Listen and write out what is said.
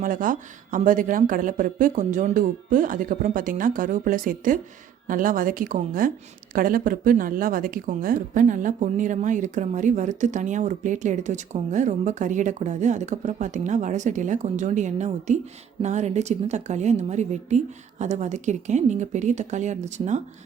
மிளகா, 50 கிராம் கடலைப்பருப்பு, கொஞ்சோண்டு உப்பு, அதுக்கப்புறம் பார்த்திங்கன்னா கருவேப்பிலை சேர்த்து நல்லா வதக்கிக்கோங்க. கடலைப்பருப்பு நல்லா வதக்கிக்கோங்க. பருப்பை நல்லா பொன்னிறமாக இருக்கிற மாதிரி வறுத்து தனியாக ஒரு பிளேட்டில் எடுத்து வச்சுக்கோங்க. ரொம்ப கறியிடக்கூடாது. அதுக்கப்புறம் பார்த்திங்கன்னா வடை சட்டியில் கொஞ்சோண்டு எண்ணெய் ஊற்றி நான் 2 சின்ன தக்காளியாக இந்த மாதிரி வெட்டி அதை வதக்கியிருக்கேன். நீங்கள் பெரிய தக்காளியாக இருந்துச்சுன்னா